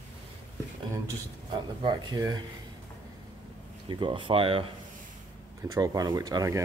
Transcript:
And then just at the back here, you've got a fire control panel, which I don't get.